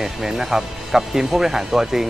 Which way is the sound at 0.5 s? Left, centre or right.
Centre.